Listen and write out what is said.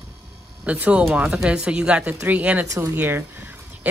The Two of Wands. Okay, so you got the 3 and the 2 here.